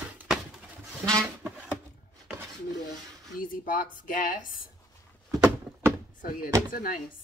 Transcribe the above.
Little Yeezy box gas. So yeah, these are nice.